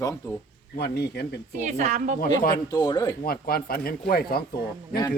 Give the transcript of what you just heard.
สองตัว งวดนี้เห็นเป็นตัว 43บ่ งวดก่อน เห็นเป็นตัวเลย งวดก่อนฝันเห็นกล้วยสองตัวยังถือ